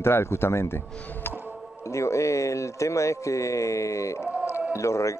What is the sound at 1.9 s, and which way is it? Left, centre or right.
Speech, left.